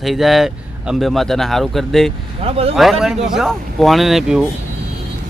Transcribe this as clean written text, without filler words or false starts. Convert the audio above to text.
થઈ જાય, અંબે માતાને સારું કરી દે. પાણી નહીં પીવું.